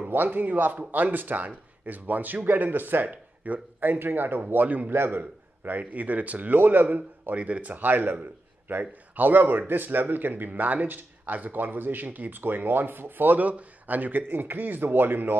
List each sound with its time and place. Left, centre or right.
0.1 s a man's voice: right
3.1 s a man's voice: right
4.9 s a man's voice: right
7.0 s a man's voice: right